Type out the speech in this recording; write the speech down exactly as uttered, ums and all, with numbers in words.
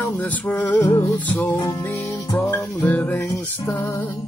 This world so mean from Livingston.